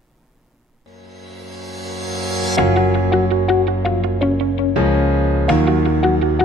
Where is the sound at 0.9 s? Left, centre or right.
Centre.